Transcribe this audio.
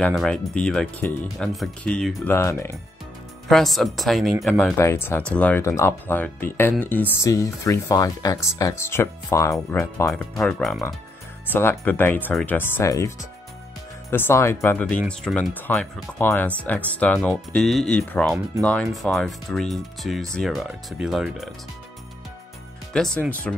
Generate dealer key and for key learning. Press Obtaining IMMO data to load and upload the NEC35XX chip file read by the programmer. Select the data we just saved. Decide whether the instrument type requires external EEPROM 95320 to be loaded. This instrument